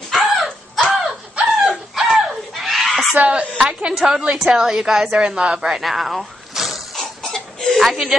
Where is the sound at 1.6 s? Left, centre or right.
Centre.